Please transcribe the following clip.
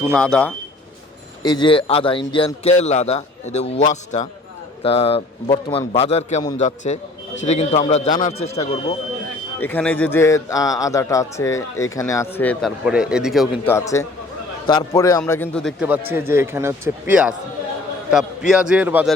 নতুন আদা, এই যে আদা ইন্ডিয়ান কেরালা আদা, এদের ওয়াশটা, তা বর্তমান বাজার কেমন যাচ্ছে সেটা কিন্তু আমরা জানার চেষ্টা করব। এখানে যে যে আদাটা আছে এখানে আছে, তারপরে এদিকেও কিন্তু আছে। তারপরে আমরা কিন্তু দেখতে পাচ্ছি যে এখানে হচ্ছে পেঁয়াজ। তা পেঁয়াজের বাজার।